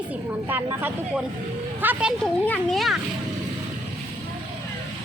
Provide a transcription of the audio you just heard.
20เหมือนกันนะคะ ทุกคน ถ้าเป็นถุงอย่างเงี้ย